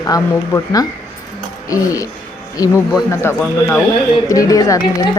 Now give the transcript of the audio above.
ಆ ಮೂಗ್ಬೊಟ್ಟನ್ನ ಈ ಮೂಗ್ಬೊಟ್ಟನ್ನ ತಗೊಂಡು ನಾವು 3 ಡೇಸ್ ಆದಮೇಲಿಂದ.